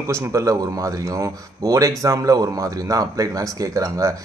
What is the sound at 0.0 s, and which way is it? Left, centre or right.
Speech, right.